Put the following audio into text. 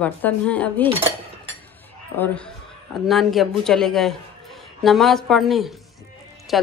बर्तन हैं अभी। और अदनान के अब्बू चले गए नमाज़ पढ़ने। चल।